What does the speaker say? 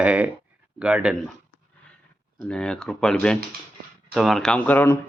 ગાર્ડનમાં. અને કૃપાલીબેન, તમારે કામ કરવાનું?